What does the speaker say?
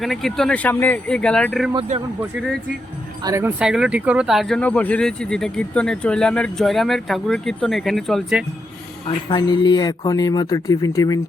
এখানে কীর্তনের সামনে এই গ্যালারিটির মধ্যে এখন বসে রয়েছি, আর এখন সাইকেলও ঠিক করবো তার জন্য বসে রয়েছি, যেটা কীর্তনে চৈলামের জয়রামের ঠাকুরের কীর্তন এখানে চলছে। আর ফাইনালি এখন এইমাত্র টিফিন টিফিন।